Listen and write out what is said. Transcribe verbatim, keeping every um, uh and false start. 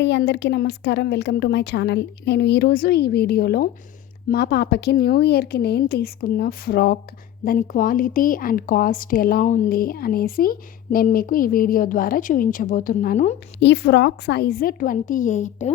అందరికీ నమస్కారం. Welcome to my channel. నేను ఈరోజు ఈ వీడియోలో మా పాపకి న్యూ ఇయర్కి నేను తీసుకున్న ఫ్రాక్, దాని quality and cost ఎలా ఉంది అనేసి నేను మీకు ఈ వీడియో ద్వారా చూపించబోతున్నాను. ఈ frock size twenty eight.